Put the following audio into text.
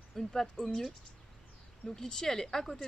Une patte au mieux. Donc Litchi, elle est à côté.